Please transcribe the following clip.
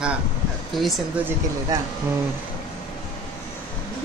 हाँ, पीवी सिंधु जी के लिए ना।